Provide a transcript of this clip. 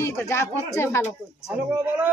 যা করছে ভালো করছে।